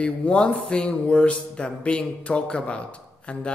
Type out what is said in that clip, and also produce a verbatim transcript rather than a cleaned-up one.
One thing worse than being talked about, and